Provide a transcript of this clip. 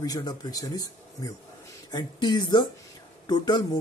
Coefficient of friction is mu, and T is the total.